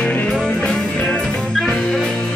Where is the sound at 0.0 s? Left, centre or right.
Left.